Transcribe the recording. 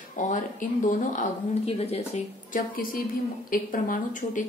और इन दोनों आघूर्ण की वजह से जब किसी भी एक परमाणु छोटे